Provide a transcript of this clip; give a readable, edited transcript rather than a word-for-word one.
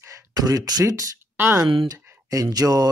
to retreat and enjoy.